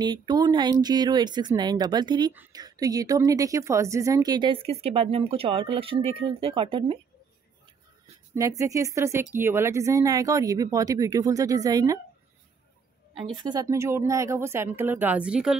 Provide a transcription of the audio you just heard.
29086933। तो ये तो हमने देखिए फर्स्ट डिज़ाइन के ड्रेस की। इसके बाद में हम कुछ और कलेक्शन देख रहे थे कॉटन में। नेक्स्ट देखिए इस तरह से एक ये वाला डिज़ाइन आएगा और ये भी बहुत ही ब्यूटीफुल सा डिज़ाइन है। एंड इसके साथ में जो ओढ़ना आएगा वो सेम कलर गाजरी कलर।